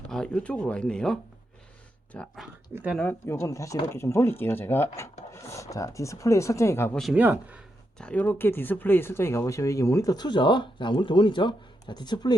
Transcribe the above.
아, 이쪽으로 와 있네요. 자, 일단은 요거는 다시 이렇게 좀 돌릴게요, 제가. 자, 디스플레이 설정에 가보시면, 자, 요렇게 디스플레이 설정에 가보시면 이게 모니터 2죠. 자, 모니터 1이죠. 자, 디스플레이.